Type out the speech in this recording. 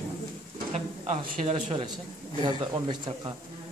Hem şeylere söylesin. Biraz da 15 dakika.